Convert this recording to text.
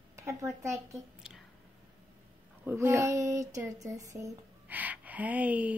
Pepper. Hey, Josephine. Hey.